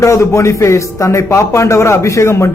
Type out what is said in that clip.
Boniface தன்னை பாப்பாண்டவரை அபிஷேகம்.